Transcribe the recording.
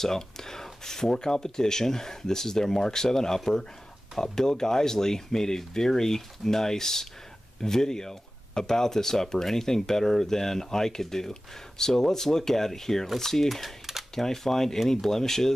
So for competition, this is their Mark 7 upper. Bill Geissele made a very nice video about this upper, anything better than I could do. So let's look at it here. Let's see, can I find any blemishes?